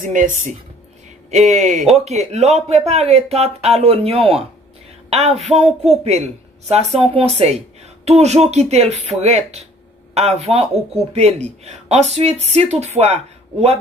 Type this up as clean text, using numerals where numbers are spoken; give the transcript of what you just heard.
Di mèsi. E ok, lè w prepare tart à l'oignon an, avan w koupe l, sa se yon konsèy, toujou kite l frèt avan ou koupe li. Answit, si toutfwa w ap.